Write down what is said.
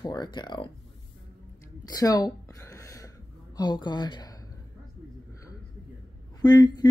Workout. So, oh god.